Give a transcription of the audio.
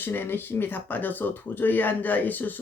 신에는 힘이 다 빠져서 도저히 앉아 있을 수.